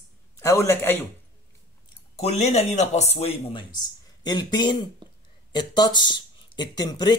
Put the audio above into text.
أقول لك أيوه، كلنا لينا pathway مميز. ال pain، ال touch، ال temperature.